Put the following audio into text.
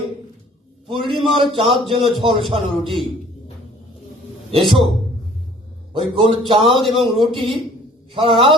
পূর্ণিমার চাঁদ যেন ঝলসানো রুটি। এসো, ওই গোল চাঁদ এবং রুটি সারা রাত।